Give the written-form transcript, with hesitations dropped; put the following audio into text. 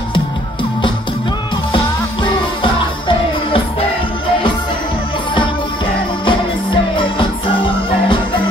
Tus papeles deben ser esa mujer que se cansó de